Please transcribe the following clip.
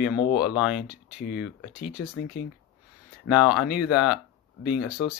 More aligned to a teacher's thinking. Now, I knew that being associated